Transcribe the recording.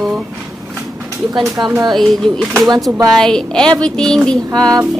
You can come here if you want to buy everything they have.